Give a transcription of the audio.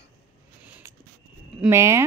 मैं।